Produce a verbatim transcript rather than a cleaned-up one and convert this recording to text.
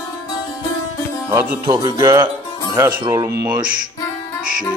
Hacı Tofiqə həsr olunmuş şeir.